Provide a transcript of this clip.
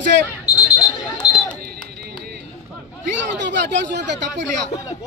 கீழே வந்து அட்வான்ஸ் தப்பு இல்லையா?